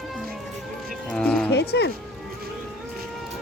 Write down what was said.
হ্যাঁ। খেয়েছেন?